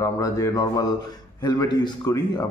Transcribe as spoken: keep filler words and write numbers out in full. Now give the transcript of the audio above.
আমরা যে normal helmet use করি।